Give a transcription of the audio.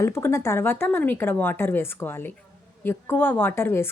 కలుపుకున్న తర్వాత మనం ఇక్కడ వాటర్ వేసుకోవాలి. ఎక్కువ వాటర్.